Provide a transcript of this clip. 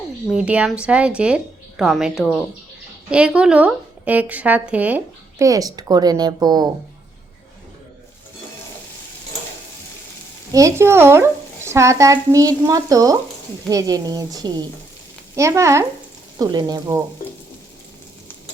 Medium সাইজের tomato. এগুলো একসাথে পেস্ট করে নেব। এঁচোড় 7-8 মিনিট মতো ভেজে নিয়েছি, এবার তুলে নেব।